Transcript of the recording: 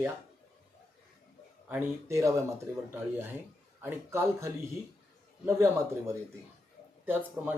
आणि 13व्या मात्रेवर टाळी आहे आणि कालखाली ही 9व्या मात्रेवर येते. त्याचप्रमाणे.